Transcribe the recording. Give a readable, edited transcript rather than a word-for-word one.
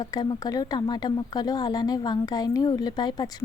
వంకాయ ముక్కలు, టమాటా ముక్కలు, అలానే వంకాయని, ఉల్లిపాయ, పచ్చి.